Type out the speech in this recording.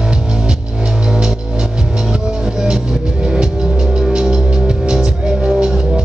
Of the thing.